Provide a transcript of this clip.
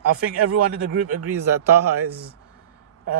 I think everyone in the group agrees that Taha is